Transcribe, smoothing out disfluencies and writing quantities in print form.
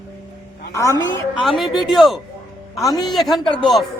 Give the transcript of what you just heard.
আমি বিডিও, আমি এখানকার বস।